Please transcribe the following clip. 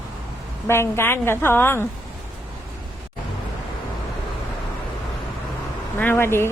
แบ่งกันกับทอง มาหวัดดี